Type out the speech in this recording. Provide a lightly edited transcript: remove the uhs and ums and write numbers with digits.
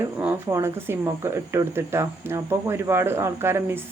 ഫോണൊക്കെ സിമ്മൊക്കെ ഇട്ട് കൊടുത്തിട്ടാ. അപ്പോൾ ഒരുപാട് ആൾക്കാരെ മിസ്.